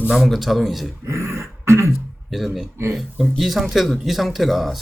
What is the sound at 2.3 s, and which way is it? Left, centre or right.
Speech, centre.